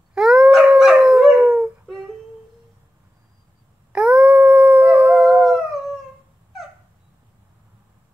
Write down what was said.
(no speech)